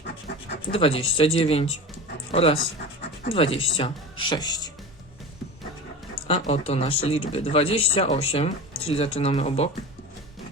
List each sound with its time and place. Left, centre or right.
0.7 s speech: left
6.2 s speech: left